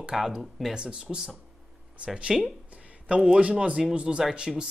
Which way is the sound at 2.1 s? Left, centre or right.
Right.